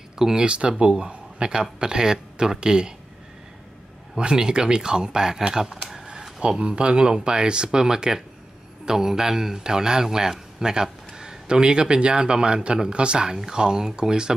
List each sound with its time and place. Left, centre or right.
0.2 s a man's voice: centre
0.5 s speech: right
4.2 s speech: right
5.5 s a sound: centre
6.6 s a man's voice: right
13.3 s a man's voice: centre